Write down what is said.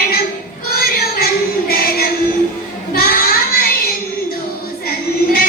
കുരുവന്ദനം ഭാവയന്തു.